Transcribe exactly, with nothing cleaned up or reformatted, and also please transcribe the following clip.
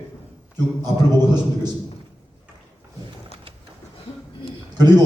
쭉 앞을 보고 서시면 되겠습니다. 그리고.